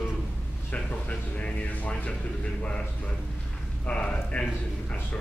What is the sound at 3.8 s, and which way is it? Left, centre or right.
Speech, left.